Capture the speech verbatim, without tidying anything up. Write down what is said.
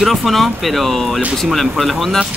Micrófono, pero le pusimos la mejor de las ondas.